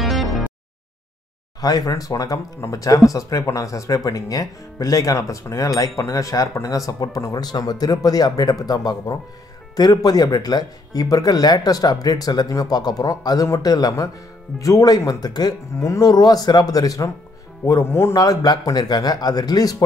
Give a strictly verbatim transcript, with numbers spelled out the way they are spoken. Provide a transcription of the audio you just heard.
Hi friends, வணக்கம். நம்ம சேனலை சப்ஸ்கிரைப் பண்ணாங்க சப்ஸ்கிரைப் பண்ணிக்கங்க, பெல் ஐக்கானை ப்ரெஸ் பண்ணுங்கள், லைக் பண்ணுங்கள், ஷேர் பண்ணுங்கள், சப்போர்ட் பண்ணுங்கள். ஃப்ரெண்ட்ஸ், நம்ம திருப்பதி அப்டேட்டை பற்றி தான் பார்க்க போகிறோம். திருப்பதி அப்டேட்டில் இப்போ இருக்க லேட்டஸ்ட் அப்டேட்ஸ் எல்லாத்தையுமே பார்க்க போகிறோம். அது மட்டும் இல்லாமல் ஜூலை மந்த்துக்கு முந்நூறுரூவா சிறப்பு தரிசனம் ஒரு மூணு நாளுக்கு பிளாக் பண்ணியிருக்காங்க. அதை ரிலீஸ்.